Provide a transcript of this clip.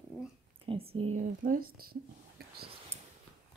Can I see your list? Oh my gosh.